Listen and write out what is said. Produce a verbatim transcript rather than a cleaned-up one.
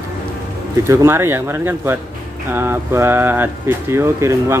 Video kemarin ya, kemarin kan buat uh, buat video kirim uang.